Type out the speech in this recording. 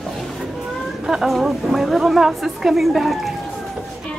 Uh-oh, my little mouse is coming back.